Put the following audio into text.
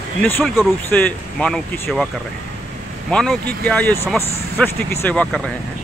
निःशुल्क रूप से मानव की सेवा कर रहे हैं। मानव की क्या, ये समस्त सृष्टि की सेवा कर रहे हैं।